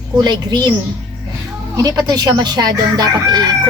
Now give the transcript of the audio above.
Kulay green. Hindi pa to siya masyadong dapat.